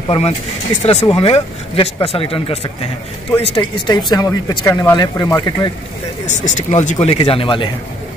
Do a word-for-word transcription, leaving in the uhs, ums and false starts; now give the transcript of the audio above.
Per month, इस तरह से वो हमें रेस्ट पैसा रिटर्न कर सकते हैं। तो इस टाइप इस टाइप से हम अभी पिच करने वाले हैं, पूरे मार्केट में इस, इस टेक्नोलॉजी को लेके जाने वाले हैं।